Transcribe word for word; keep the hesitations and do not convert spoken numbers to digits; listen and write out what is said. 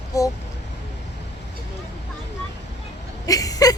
뽀.